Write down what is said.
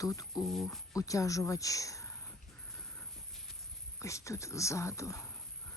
Тут утяжувач ось тут ззаду.